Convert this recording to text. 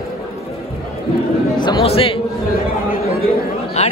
समोसे।